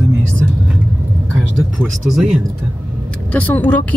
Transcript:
Miejsce, każde puesto zajęte. To są uroki.